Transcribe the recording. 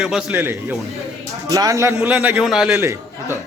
बसलेले येऊन लहान लहान मुलांना घेऊन आलेले इथं.